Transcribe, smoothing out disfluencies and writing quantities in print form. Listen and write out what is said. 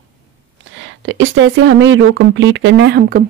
तो इस तरह से हमें रो कंप्लीट करना है। हम